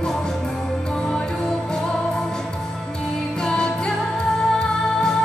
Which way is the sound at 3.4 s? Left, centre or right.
Centre.